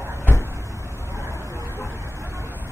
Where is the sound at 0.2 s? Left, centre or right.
Left.